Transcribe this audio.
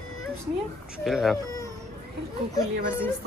خوش نیه؟ مشکل. خیلی کوکولیه بر زمستان.